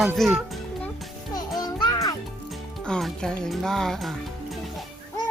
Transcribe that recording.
อนสิ แกะเองได้ แกะเองได้อ่ะ